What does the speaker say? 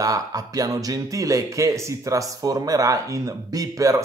Appiano Gentile, che si trasformerà in BPER.